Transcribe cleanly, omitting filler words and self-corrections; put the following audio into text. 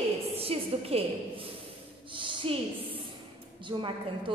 X do quê? X de uma cantora.